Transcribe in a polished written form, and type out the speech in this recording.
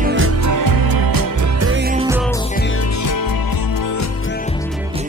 Ain't no future in the past.